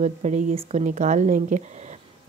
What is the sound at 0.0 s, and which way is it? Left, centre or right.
A woman's voice, right.